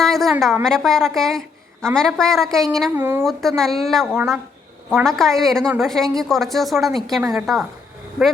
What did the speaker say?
ഇത് കണ്ടോ, അമരപ്പയറൊക്കെ ഇങ്ങനെ മൂത്ത് നല്ല ഉണക്കായി വരുന്നുണ്ട്. പക്ഷേ എങ്കിൽ കുറച്ച് ദിവസം കൂടെ നിൽക്കണം കേട്ടോ. ഇവിടെ.